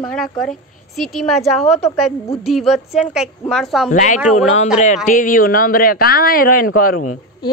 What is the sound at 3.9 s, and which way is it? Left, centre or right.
Speech, left.